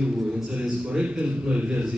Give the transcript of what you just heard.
Înțeles corect, pentru noi verzii.